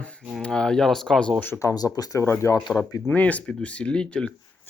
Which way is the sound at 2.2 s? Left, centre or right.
Left.